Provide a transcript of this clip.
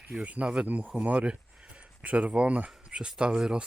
Już nawet muchomory czerwone przestały rosnąć.